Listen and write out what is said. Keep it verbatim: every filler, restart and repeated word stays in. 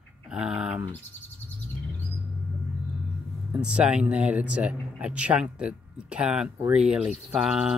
Um, and saying that, it's a, a chunk that you can't really farm.